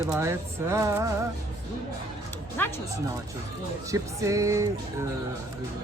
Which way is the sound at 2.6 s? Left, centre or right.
Centre.